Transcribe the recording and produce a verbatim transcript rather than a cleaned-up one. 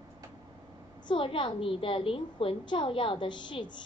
做让你的灵魂照耀的事情。